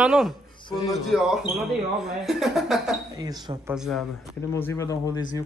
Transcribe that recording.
É o nome? Fonoaudiólogo. Fonoaudiólogo, é. É isso, rapaziada. Aquele irmãozinho vai dar um rolezinho.